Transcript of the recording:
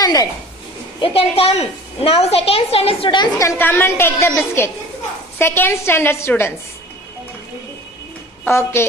Standard. You can come. Now second standard students can come and take the biscuit. Second standard students. Okay.